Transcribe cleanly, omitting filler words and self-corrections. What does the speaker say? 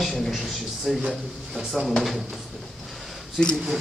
Ваша честь, це є так само недопустимо. Оскільки.